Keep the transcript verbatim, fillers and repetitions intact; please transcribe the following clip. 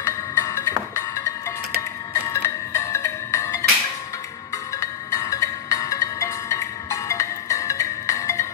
(no speech)